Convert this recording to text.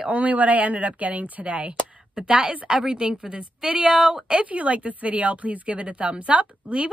Only what I ended up getting today. But that is everything for this video. If you like this video, please give it a thumbs up. Leave